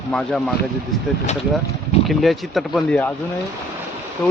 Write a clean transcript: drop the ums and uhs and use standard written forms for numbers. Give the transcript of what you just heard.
माझ्या मागं जे दिसतंय ते सगळं किल्ल्याची तटबंदी आहे. अजूनही.